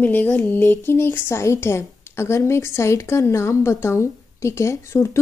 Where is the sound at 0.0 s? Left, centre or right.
Left.